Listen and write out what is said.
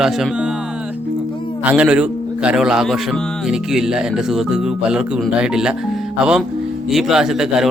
പ്രാവശ്യം അങ്ങനൊരു കരോൾ ആഘോഷം എനിക്കുമില്ല, എന്റെ സുഹൃത്തുക്കൾക്ക് പലർക്കും ഉണ്ടായിട്ടില്ല. അപ്പം ഈ പ്രാവശ്യത്തെ കരോൾ.